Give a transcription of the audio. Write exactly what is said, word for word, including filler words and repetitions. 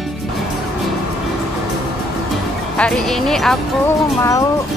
Hari ini aku mau